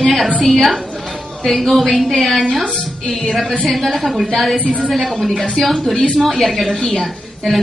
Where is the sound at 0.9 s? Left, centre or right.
Centre.